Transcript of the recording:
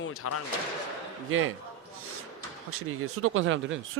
잘하는 것 같아요. 이게 확실히 이게 수도권 사람들은.